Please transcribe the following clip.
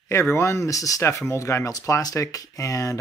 Hey everyone, this is Steph from Old Guy Melts Plastic, and